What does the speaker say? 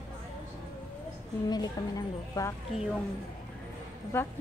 Bumili kami ng vacuum.